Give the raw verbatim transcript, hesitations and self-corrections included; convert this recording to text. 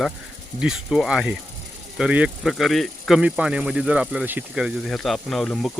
दिसतो आहे. तर एक प्रकारे कमी पाण्यामध्ये जर आपल्याला शेती करायची तर ह्याचा आपण अवलंब करू.